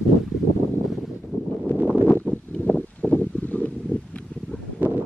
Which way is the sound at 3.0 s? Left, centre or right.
Left.